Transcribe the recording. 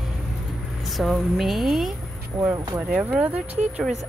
So me or whatever other teacher is